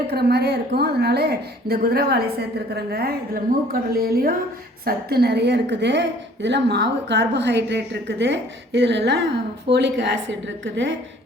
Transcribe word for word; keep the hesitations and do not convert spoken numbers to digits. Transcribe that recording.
இருக்கிற மாதிரியே இருக்கும். அதனால இந்த குதிரைவாலி சேர்த்துருக்குறேங்க. இதில் மூக்கடலையிலையும் சத்து நிறைய இருக்குது. இதில் மாவு கார்போஹைட்ரேட் இருக்குது. இதிலெல்லாம் ஃபோலிக் ஆசிட் இருக்குது.